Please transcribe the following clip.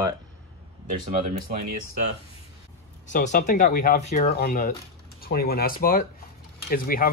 There's some other miscellaneous stuff. So something that we have here on the 21SBot is we have